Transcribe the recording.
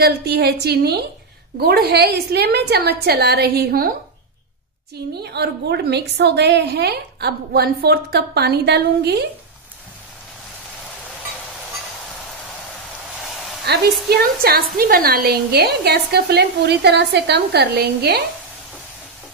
गलती है चीनी, गुड़ है इसलिए मैं चम्मच चला रही हूँ। चीनी और गुड़ मिक्स हो गए हैं। अब 1/4 कप पानी डालूंगी। अब इसकी हम चाशनी बना लेंगे। गैस का फ्लेम पूरी तरह से कम कर लेंगे।